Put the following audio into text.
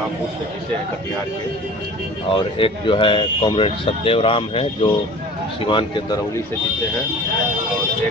रामपुर से जीते हैं कटिहार के, और एक जो है कॉमरेड सत्यदेव राम है जो सिवान के दरौली से जीते हैं, और एक